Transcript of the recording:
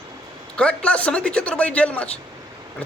કેટલા સમયથી ચૈતરભાઈ જેલમાં છે. અને